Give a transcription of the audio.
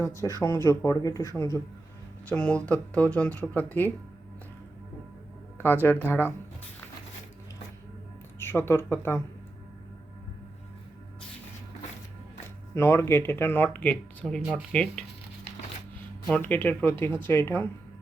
হচ্ছে সংযোগ, অর গেটের সংযোগ হচ্ছে মূল তত্ত্ব, যন্ত্রপাতি, কাজের ধারা। সতর্কতা। নর গেট, এটা not gate, sorry not gate. Not গেটের প্রতীক হচ্ছে এটা।